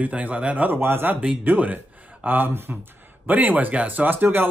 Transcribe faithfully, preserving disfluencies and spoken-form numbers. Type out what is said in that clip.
things like that. Otherwise, I'd be doing it. Um, but anyways, guys, so I still got a